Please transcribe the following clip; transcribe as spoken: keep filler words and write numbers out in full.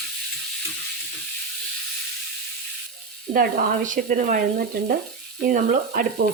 ഇതാട്ടോ, ആവശ്യത്തിന് വഴന്നിട്ടുണ്ട്. ഇനി നമ്മൾ അടുപ്പ്.